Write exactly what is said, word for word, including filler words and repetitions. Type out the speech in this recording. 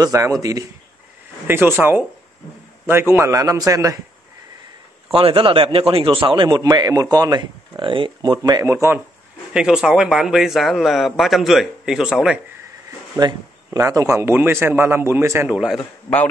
Bớt giá một tí đi. Hình số sáu. Đây cũng bản lá năm xăng ti mét đây. Con này rất là đẹp nhá, con hình số sáu này, một mẹ một con này. Đấy, một mẹ một con. Hình số sáu em bán với giá là ba trăm rưỡi, hình số sáu này. Đây, lá tầm khoảng bốn mươi xăng ti mét, ba mươi lăm bốn mươi xăng ti mét đổ lại thôi. Bao.